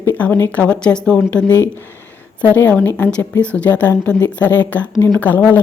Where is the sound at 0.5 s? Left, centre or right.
Centre.